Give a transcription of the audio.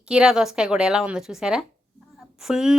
కీరా దోసకాయ కూడా ఎలా ఉందో చూసారా, ఫుల్.